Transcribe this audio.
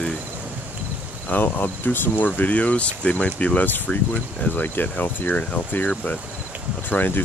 I'll do some more videos. They might be less frequent as I get healthier and healthier, but I'll try and do